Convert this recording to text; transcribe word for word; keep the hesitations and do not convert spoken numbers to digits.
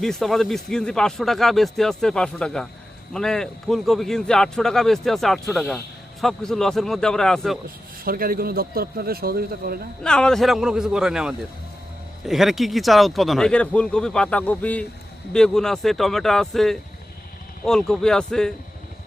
বীজ আমাদের বীজ কিনছি পাঁচশো টাকা, বেচতে আসছে পাঁচশো টাকা, মানে ফুলকপি কিনছি আটশো টাকা, বেচতে আসছে আটশো টাকা। সব কিছু লসের মধ্যে আমরা আছে। সরকারি কোনো দপ্তর আপনাদের সহযোগিতা করে না? না, আমাদের সেরকম কোনো কিছু করে না আমাদের। এখানে কি কি চারা উৎপাদন হয়? এখানে ফুলকপি, পাতাকপি, বেগুন আছে, টমেটো আছে, ওলকপি আছে।